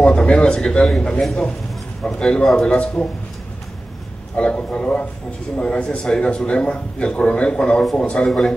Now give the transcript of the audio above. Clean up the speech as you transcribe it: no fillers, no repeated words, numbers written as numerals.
Como también a la secretaria del Ayuntamiento, Marta Elba Velasco, a la Contralora, muchísimas gracias a Aida Zulema y al coronel Juan Adolfo González Valentín.